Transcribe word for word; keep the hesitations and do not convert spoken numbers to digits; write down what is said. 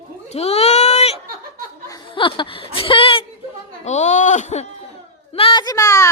둘, 셋, 오, 마지막.